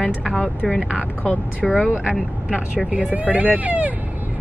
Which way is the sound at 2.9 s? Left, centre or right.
Right.